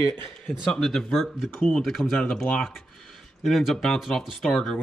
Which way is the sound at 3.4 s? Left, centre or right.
Centre.